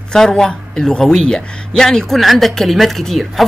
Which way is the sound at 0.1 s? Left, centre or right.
Centre.